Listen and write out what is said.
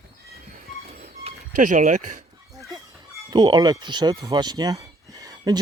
Cześć, Olek. Tu Olek przyszedł właśnie.